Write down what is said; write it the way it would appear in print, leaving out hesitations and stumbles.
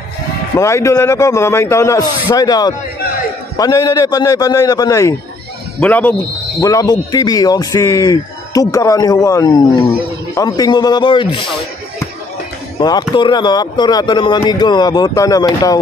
Mga idol na nako, mga maing tao na side out. Panay na de, panay, panay na panay. Bulabog, Bulabog TV og si Tugkaran ni Juan. Amping mo mga boards. Mga aktor na ito ng mga amigo, mga bota na, maing tao.